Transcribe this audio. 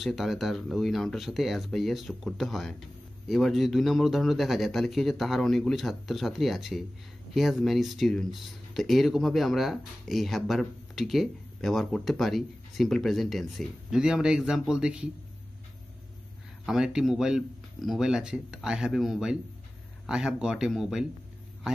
তাহলে তার ওই নাউনটার সাথে এস বা ইএস যোগ করতে হয়। এবার যদি 2 নম্বর উদাহরণ দেখা যায়, তাহলে কী হচ্ছে? তাহার অনেকগুলি ছাত্রছাত্রী আছে। He has many students. তো এইরকমভাবে আমরা এই হ্যাভ ভার্বটিকে ব্যবহার করতে পারি সিম্পল প্রেজেন্ট টেন্সে। যদি আমরা এক্সাম্পল দেখি, আমার একটি মোবাইল আছে। I have a mobile. I have got a mobile. I